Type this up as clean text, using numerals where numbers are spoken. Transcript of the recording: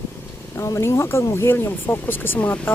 No, maninguha kag mo heal, yung focus ka sa mga tao.